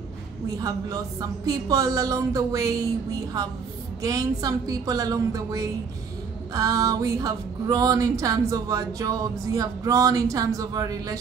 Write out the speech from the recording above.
We have lost some people along the way. We have gained some people along the way. We have grown in terms of our jobs. We have grown in terms of our relationships.